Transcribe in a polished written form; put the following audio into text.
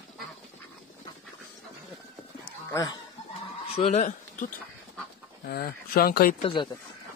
Şöyle tut. Şu an kayıtta zaten.